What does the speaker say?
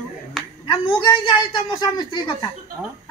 ମୁଁ କାହିଁ ଜାଣି ତମ ସ୍ୱାମୀ ସ୍ତ୍ରୀ କଥା?